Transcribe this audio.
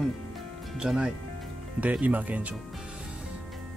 じゃない。で、今現状。